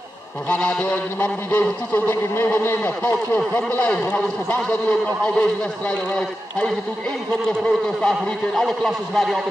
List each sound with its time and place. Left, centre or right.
0.5 s a man's voice: left
3.0 s speech: centre
8.1 s a man's voice: centre